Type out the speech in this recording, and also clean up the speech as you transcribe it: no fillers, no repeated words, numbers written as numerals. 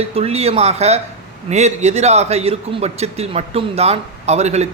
துல்லியமாக நேர் எதிராக இருக்கும் பட்சத்தில் மட்டும்தான் அவர்களுக்கு.